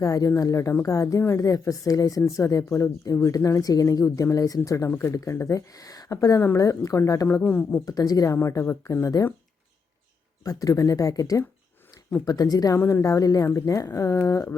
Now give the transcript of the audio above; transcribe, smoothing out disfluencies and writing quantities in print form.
കാര്യമൊന്നുമല്ല കേട്ടോ. നമുക്ക് ആദ്യം വേണ്ടത് FSSAI ലൈസൻസും അതേപോലെ വീട്ടിൽ നിന്നാണ് ചെയ്യുന്നതെങ്കിൽ ഉദ്യമ ലൈസൻസും നമുക്ക് എടുക്കേണ്ടത്. അപ്പോൾ അതാ നമ്മൾ കൊണ്ടാട്ടമുളക് 35 ഗ്രാമാട്ടോ വെക്കുന്നത്. 10 രൂപേന്റെ പാക്കറ്റ് 35 ഗ്രാമൊന്നും ഉണ്ടാവില്ല. ഞാൻ പിന്നെ.